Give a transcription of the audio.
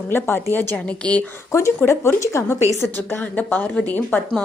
உங்களை பாத்தியா ஜானகி, கொஞ்சம் கூட புரிஞ்சுக்காம பேசிட்டு இருக்கா அந்த பார்வதியும் பத்மா.